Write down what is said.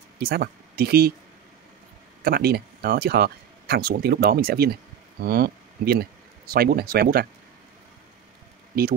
Đi sát vào. Thì khi các bạn đi này, đó, chữ hờ thẳng xuống thì lúc đó mình sẽ viên này. Đó, viên này, xoay bút này, xòe bút ra. Đi thu.